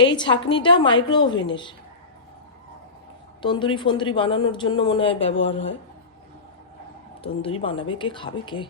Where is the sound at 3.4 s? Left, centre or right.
Centre.